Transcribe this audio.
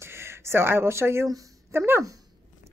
So I will show you them now.